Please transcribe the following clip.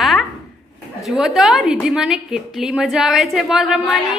જુઓ તો રિધિમાને કેટલી મજા આવે છે બોલ રમવાની.